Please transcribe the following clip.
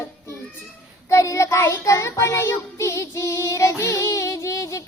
शक्तीची, करील काही कल्पना युक्तीची रजी जी जी.